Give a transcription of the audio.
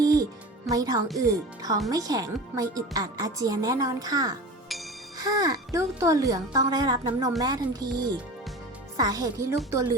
ไม่ท้องอืด ท้องไม่แข็ง ไม่อึดอัดอาเจียนแน่นอนค่ะ 5. ลูกตัวเหลืองต้องได้รับน้ำนมแม่ทันที สาเหตุที่ลูกตัวเหลือง